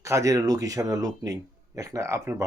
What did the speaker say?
কাজের লোক হিসাবে লোক নেই। একটা আপনার।